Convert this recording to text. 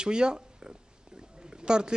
شوية طارت.